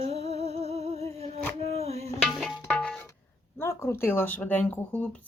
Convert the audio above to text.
Накрутила швиденько голубці.